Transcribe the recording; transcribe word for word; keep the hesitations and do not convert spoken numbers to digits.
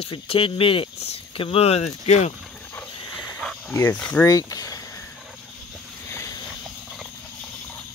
For ten minutes. Come on, let's go. You freak.